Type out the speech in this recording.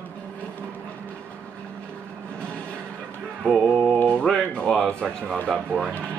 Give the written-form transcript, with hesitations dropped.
Boring. Well, it's actually not that boring.